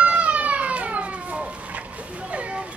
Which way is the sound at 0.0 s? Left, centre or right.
Right.